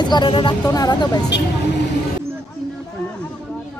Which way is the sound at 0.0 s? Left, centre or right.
Centre.